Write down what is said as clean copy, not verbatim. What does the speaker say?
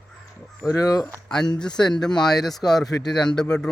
ഒരു 5 സെൻറ്റും 1000 square feet 2 bedroom.